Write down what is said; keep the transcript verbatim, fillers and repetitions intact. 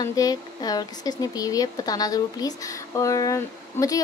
है और किस किसने पी हुई है बताना ज़रूर प्लीज़। और मुझे।